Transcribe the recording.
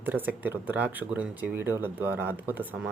రుద్రశక్తి రుద్రాక్ష గురించి వీడియోల ద్వారా అద్భుత.